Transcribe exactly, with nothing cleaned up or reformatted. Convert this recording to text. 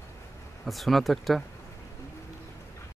আচ্ছা শোনা তো একটা।